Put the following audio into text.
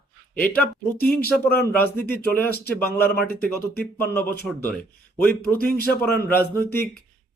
এটা প্রতিহিংসাপরায়ণ রাজনীতি চলে আসছে বাংলার মাটিতে গত 53 বছর ধরে। ওই প্রতিহিংসাপরায়ণ রাজনৈতিক